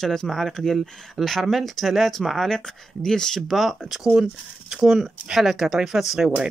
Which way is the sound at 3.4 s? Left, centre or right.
Centre.